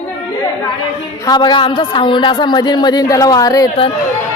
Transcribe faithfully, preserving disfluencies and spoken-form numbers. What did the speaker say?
हा बघा आमचा साऊंड असा मधीन मधीन त्याला वारं येतं.